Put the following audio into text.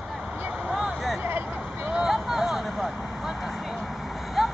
כן. לבד.